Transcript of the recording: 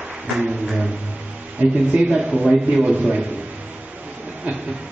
And I can say that for YK also, I think.